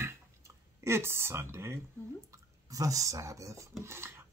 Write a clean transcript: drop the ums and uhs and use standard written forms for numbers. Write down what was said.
It's Sunday, the Sabbath.